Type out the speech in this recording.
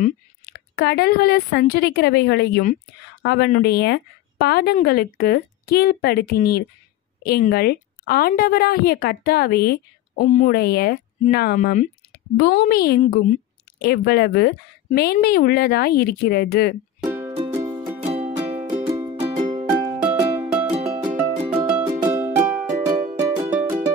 கடல்களில் சஞ்சரிக்கிறவைகளையும் அவனுடைய பாதங்களுக்கு கீழ்ப்படுத்தினீர். எங்கள் ஆண்டவராகிய கர்த்தாவே, உம்முடைய நாமம் பூமி எங்கும் எவ்வளவு மேன்மை உள்ளதாயிருக்கிறது.